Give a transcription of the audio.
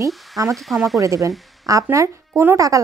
আমাকে ক্ষমা করে দেবেন। আপনার কোনো টাকা।